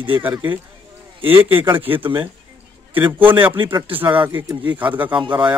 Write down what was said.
दे करके 1 एकड़ खेत में कृभको ने अपनी प्रैक्टिस लगा के इनकी खाद का काम कराया।